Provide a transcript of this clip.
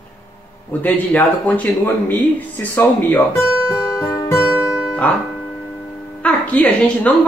O dedilhado continua Mi, Si, Sol, Mi, ó. Tá? Aqui a gente não